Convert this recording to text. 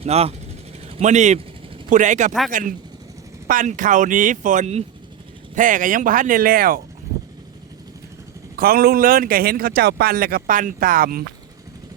เนาะ มื้อนี้ผู้ใดก็พากันปั่นข้าวหนีฝน แท้ก็ยังบ่ทันได้แล้ว ของลุงเลินก็เห็นเขาเจ้าปั่นแล้วก็ปั่นตาม